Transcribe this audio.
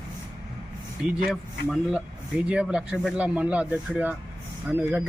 TJF Luxettipet మండల అధ్యక్షుడిగా నన్ను.